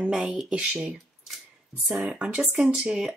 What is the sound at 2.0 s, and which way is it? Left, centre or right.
Speech, right.